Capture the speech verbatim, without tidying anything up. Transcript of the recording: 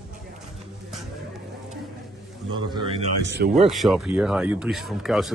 Another very nice uh, workshop here. Hi, you Dries from Kousen.